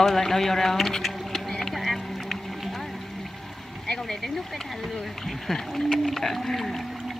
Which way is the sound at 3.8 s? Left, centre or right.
Centre.